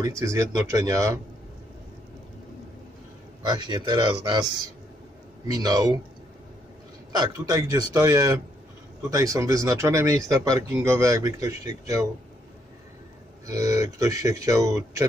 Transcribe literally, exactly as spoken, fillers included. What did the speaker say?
Ulicy Zjednoczenia. Właśnie teraz nas minął. Tak, tutaj gdzie stoję, tutaj są wyznaczone miejsca parkingowe, jakby ktoś się chciał, yy, ktoś się chciał czepiać.